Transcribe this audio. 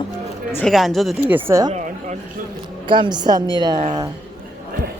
제가 안 줘도 되겠어요? 안 주셔도 감사합니다.